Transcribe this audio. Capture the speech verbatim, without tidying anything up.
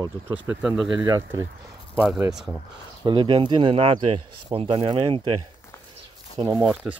Sto aspettando che gli altri qua crescano. Quelle piantine nate spontaneamente sono morte.